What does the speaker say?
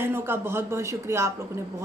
बहनों का बहुत बहुत शुक्रिया, आप लोगों ने बहुत।